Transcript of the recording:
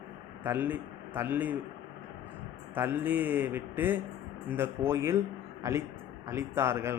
தள்ளி தள்ளி தள்ளிவிட்டு இந்த கோயில் அழித்தார்கள்.